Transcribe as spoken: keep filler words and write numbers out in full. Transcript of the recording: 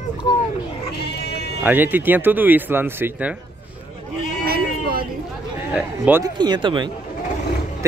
Come. A gente tinha tudo isso lá no sítio, né? Menos bode. É, bode tinha também.